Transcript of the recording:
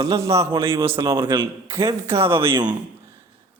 ஸல்லல்லாஹு அலைஹி வஸல்லம் அவர்கள் கேட்காததையும்.